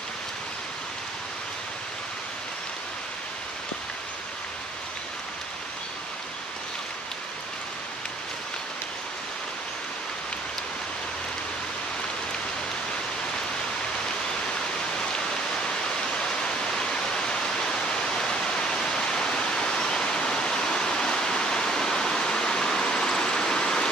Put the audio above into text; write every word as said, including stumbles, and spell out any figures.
(no speech)